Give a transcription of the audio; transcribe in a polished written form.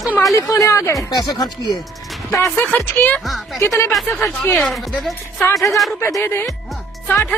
तो मालिक होने आ गए। पैसे खर्च किए। पैसे खर्च किए? हाँ, कितने पैसे खर्च किए हैं? 60,000 रुपए दे दे। 60।